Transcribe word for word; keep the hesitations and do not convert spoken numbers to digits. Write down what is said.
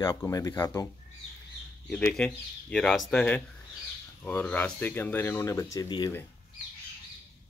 आपको मैं दिखाता हूँ। ये देखें, ये रास्ता है और रास्ते के अंदर इन्होंने बच्चे दिए हुए हैं।